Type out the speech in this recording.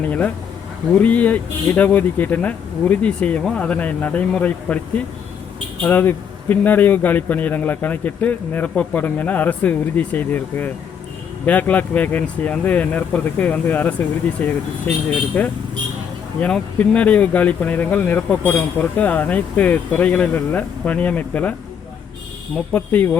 பணிகளை உரிய இடஒதுக்கீட்டினை உறுதி செய்யவும் அதனை நடைமுறைப்படுத்தி, அதாவது பின்னடைவு காலி பணியிடங்களை கணக்கிட்டு நிரப்பப்படும் என அரசு உறுதி செய்திருக்கு. பேக்லாக் வேகன்சி வந்து நிரப்புறதுக்கு வந்து அரசு உறுதி செஞ்சிருக்கு. ஏன்னா பின்னடைவு காலி பணியிடங்கள் நிரப்பப்படும் பொருட்டு அனைத்து துறைகளில் உள்ள பணியமைப்பில் 31.